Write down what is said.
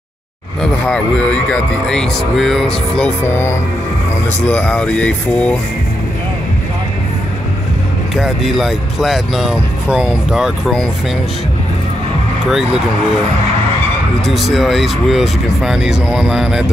Another hot wheel, you got the Ace wheels, Flowform on this little Audi A4. Got the like platinum chrome, dark chrome finish. Great looking wheel. We do sell Ace wheels. You can find these online at